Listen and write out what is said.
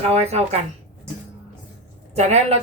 ล้าให้เข้ากัน จากนั้นเรา